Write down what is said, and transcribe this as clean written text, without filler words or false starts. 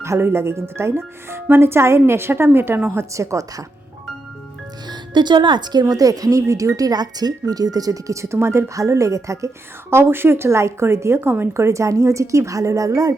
ভালোই লাগে কিন্তু, তাই না? মানে চায়ের নেশাটা মেটানো হচ্ছে কথা। তো চলো আজকের মতো এখানেই ভিডিওটি রাখছি। ভিডিওতে যদি কিছু তোমাদের ভালো লেগে থাকে অবশ্যই একটা লাইক করে দিও, কমেন্ট করে জানিও যে কি ভালো লাগলো। আর